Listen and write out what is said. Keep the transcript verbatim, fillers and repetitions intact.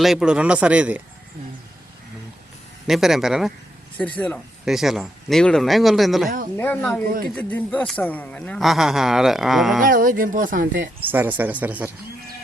మళ్ళీ ఇప్పుడు రెండోసారి ఇది. నీ పేరు ఏం పేరేనా? శ్రీశైలం. శ్రీశైలం. నీ కూడా ఉన్నాయి గొర్రెలు ఇందులో? లేదు, నాకు ఎక్కించి దింపేస్తాను కానీ. ఆహాహా, అదే, ఆ, ఆ. పోయి దింపోస్తాం అంతే. సరే సరే సరే సరే.